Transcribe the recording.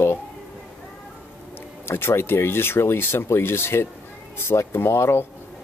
It's right there. You just really simple. You just hit select the model.